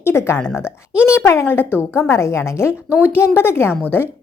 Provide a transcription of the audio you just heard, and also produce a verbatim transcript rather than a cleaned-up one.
ഇത് കാണുന്നത്. ഇനി ഈ പഴങ്ങളുടെ തൂക്കം പറയുകയാണെങ്കിൽ നൂറ്റി അൻപത് ഗ്രാം മുതൽ.